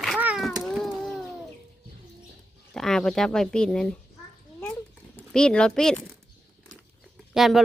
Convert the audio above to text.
แต่อาบ่จับไว้ปิ้นนั่นนี่ ปิ้นรถปิ้น ย่านบ่